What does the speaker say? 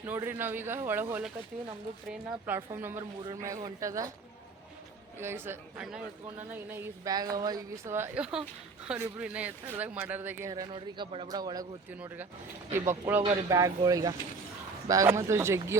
ನೋಡ್ರಿ, ನಾವೀಗ ಒಳಗೆ ಹೋಗ್ಲಕತ್ತೀವಿ. ನಮ್ಮದು train platform number 3ರ ಮ್ಯಾಗ ಹೊಂಟದ. ಈಗ ಈ ಅಣ್ಣ ಎತ್ಕೊಂಡನ. ಇನ್ನ is bag ಅವ, ಇವಿಸವ. ಅವರಿಬ್ರು ಇನ್ನ ಎತ್ತರದಾಗ ಮಾಡಾರ್ದಾಗೆ ಹರ. ನೋಡ್ರಿ, ಈಗ ಬಡ ಬಡ ಒಳಗೆ ಹೋಗ್ತೀವಿ ನೋಡ್ರಿ. ಈಗ ಈ ಬಕ್ಕುಳವ ರೀ ಬ್ಯಾಗ್ಗಳು. ಈಗ ಬ್ಯಾಗ್ ಮತ್ತು ಜಗ್ಗಿ.